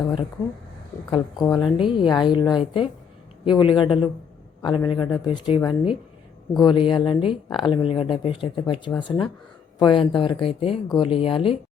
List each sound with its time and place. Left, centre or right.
0.0 s a woman's voice: centre